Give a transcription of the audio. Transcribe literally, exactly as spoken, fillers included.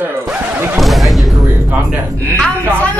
Nicki will end your career. Calm down. I'm telling.